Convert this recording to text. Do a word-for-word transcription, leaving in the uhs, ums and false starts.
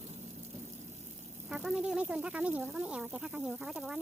เขาก็ไม่ดื้อไม่ซนถ้าเขาไม่หิวเขาก็ไม่แอวแต่ถ้าเขาหิวเขาก็จะบอกว่า